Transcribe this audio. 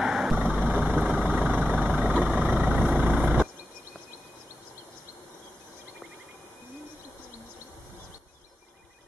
(no speech)